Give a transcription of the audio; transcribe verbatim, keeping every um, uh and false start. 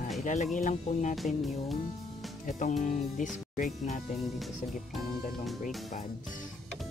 Uh, ilalagay lang po natin yung itong disc brake natin dito sa gitna ng dalawang brake pads.